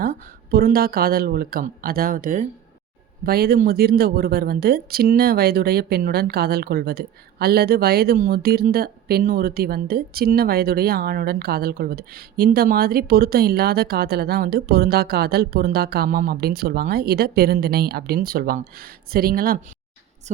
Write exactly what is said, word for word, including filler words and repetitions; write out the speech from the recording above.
பொருந்தா காதல் ஒழுக்கம், அதாவது வயது முதிர்ந்த ஒருவர் வந்து சின்ன வயதுடைய பெண்ணுடன் காதல் கொள்வது, அல்லது வயது முதிர்ந்த பெண் ஒருத்தி வந்து சின்ன வயதுடைய ஆணுடன் காதல் கொள்வது. இந்த மாதிரி பொருத்தம் இல்லாத காதலை தான் வந்து பொருந்தா காதல், பொருந்தா காமம் அப்படின்னு சொல்லுவாங்க. இதை பெருந்திணை அப்படின்னு சொல்லுவாங்க. சரிங்களா? ஸோ.